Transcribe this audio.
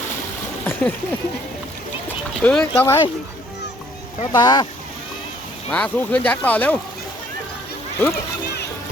เอ้ยทำไม เข้าตา มาสู้คืนยักษ์ต่อเร็ว ปึ๊บ